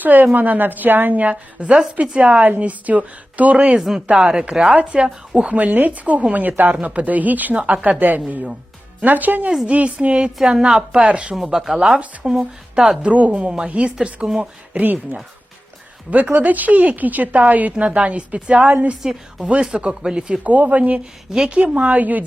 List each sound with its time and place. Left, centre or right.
0.0 s a woman's voice: right
3.8 s a woman's voice: centre; by 5.0 s right
5.0 s a woman's voice: centre
5.5 s a woman's voice: right
7.7 s a woman's voice: right
9.6 s a woman's voice: right
11.5 s speech: centre
12.2 s a woman's voice: right
13.1 s a woman's voice: right
16.0 s speech: right
18.6 s speech: right
19.5 s a woman's voice: right
20.4 s speech: right